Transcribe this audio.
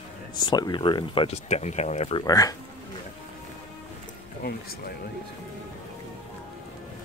Slightly ruined by just downtown everywhere. Yeah. Only slightly.